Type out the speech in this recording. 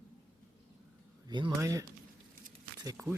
Він має цей кущ.